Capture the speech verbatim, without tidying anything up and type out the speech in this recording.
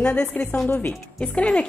Na descrição do vídeo. Escreve aqui.